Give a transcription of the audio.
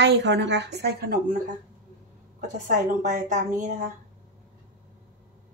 เขานะคะไส้ขนมนะคะ ก็จะใส่ลงไปตามนี้นะคะ